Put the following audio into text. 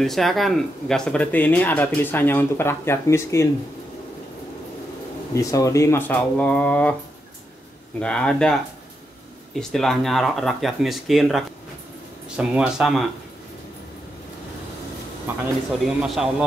Indonesia kan nggak seperti ini, ada tulisannya untuk rakyat miskin. Di Saudi Masya Allah nggak ada istilahnya rakyat miskin, semua sama. Makanya di Saudi Masya Allah.